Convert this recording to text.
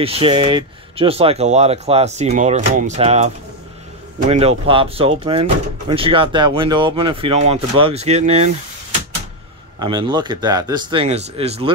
Shade, just like a lot of Class C motorhomes have. Window pops open. Once you got that window open, if you don't want the bugs getting in, I mean, look at that. This thing is